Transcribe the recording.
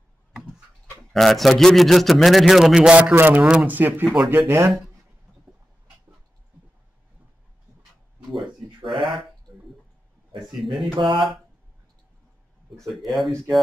All right, so I'll give you just a minute here. Let me walk around the room and see if people are getting in. Ooh, I see track. I see Minibot. Looks like Abby's got